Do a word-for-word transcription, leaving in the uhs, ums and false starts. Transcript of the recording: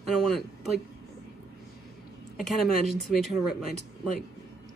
I don't want to, like, I can't imagine somebody trying to rip my, like,